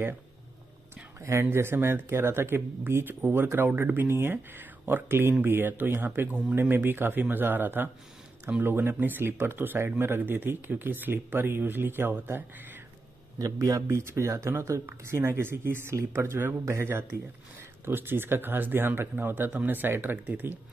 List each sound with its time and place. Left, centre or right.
1.2 s speech: right
13.4 s speech: right